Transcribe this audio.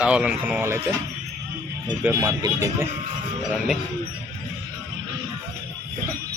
కావాలనుకున్న వాళ్ళైతే పెబ్బేరు మార్కెట్కి అయితే రండి.